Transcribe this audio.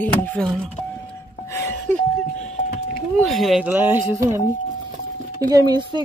He ain't feeling them. Ooh, it ain't the lashes, honey. He gave me a 6.